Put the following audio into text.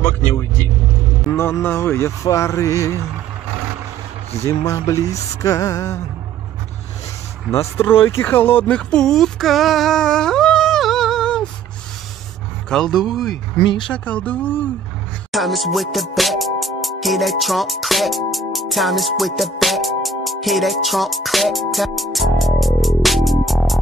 Не уйти. Но новые фары, зима близко. Настройки холодных пусков. Колдуй, Миша, колдуй. Time is with the back, hear that trunk clap. Time is with the back, hear that trunk clap.